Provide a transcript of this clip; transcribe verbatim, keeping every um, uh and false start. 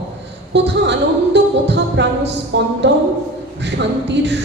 কোথা আনন্দ, কোথা প্রাণস্পন্দন, শান্তির।